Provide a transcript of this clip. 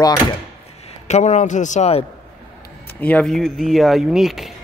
Rocket. Come around to the side, you have the unique